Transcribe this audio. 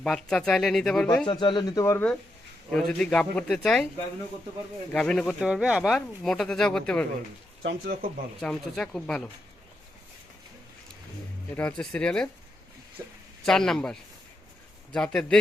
বাচ্চা চাইলে নিতে পারবে। বাচ্চা চাইলে নিতে পারবে। কেউ যদি গাব করতে চায় গাভিনও করতে পারবে। গাভিনও করতে পারবে, আবার মোটা তাজাও করতে পারবে। চামচা খুব ভালো। চামচোচা খুব ভালো। এটা হচ্ছে সিরিয়ালের 4 নাম্বার, জাতের।